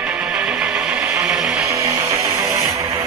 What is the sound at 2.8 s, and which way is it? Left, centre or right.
Vehicle, right.